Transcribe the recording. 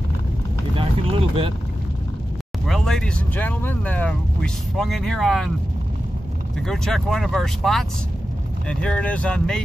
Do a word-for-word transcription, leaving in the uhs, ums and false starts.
Be back in a little bit. Well, ladies and gentlemen, uh, we swung in here on to go check one of our spots, and here it is on May.